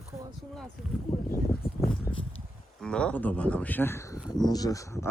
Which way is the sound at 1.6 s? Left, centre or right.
Left.